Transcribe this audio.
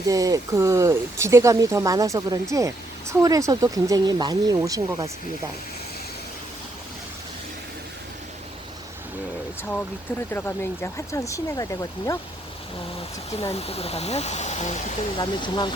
이제 그 기대감이 더 많아서 그런지 서울에서도 굉장히 많이 오신 것 같습니다. 예, 저 밑으로 들어가면 이제 화천 시내가 되거든요. 직진한 쪽으로 가면 그쪽에 가면 중앙.